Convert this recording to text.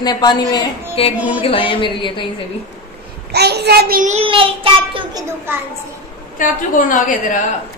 ने पानी में केक ढूंढ के लाए हैं मेरे लिए कहीं से भी। कहीं से भी नहीं, मेरे चाचू की दुकान से। चाचू कौन आ गया तेरा?